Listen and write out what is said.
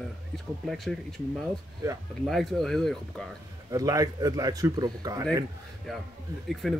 Iets complexer, iets meer mout. Het lijkt wel heel erg op elkaar. Het lijkt super op elkaar. Ik denk, ja, ik vind het.